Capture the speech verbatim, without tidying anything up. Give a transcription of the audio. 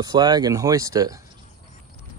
Flag and hoist it.